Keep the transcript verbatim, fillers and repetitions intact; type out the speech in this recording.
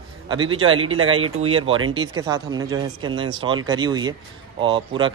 अभी भी जो L E D लगाई है two year warranties के साथ हमने जो है इसके अंदर इंस्टॉल करी हुई है और पूरा।